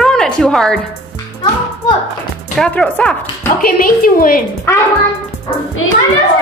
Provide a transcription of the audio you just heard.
Throwing it too hard. No, look. Gotta throw it soft. Okay, Macy win. I won.